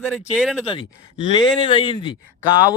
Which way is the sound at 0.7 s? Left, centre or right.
Centre.